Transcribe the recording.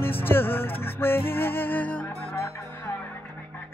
It's just as well.